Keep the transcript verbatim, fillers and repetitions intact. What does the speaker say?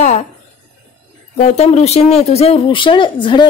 गौतम ऋषींनी तुझे वृषण झडे.